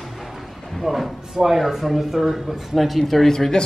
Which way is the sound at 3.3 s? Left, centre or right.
Centre.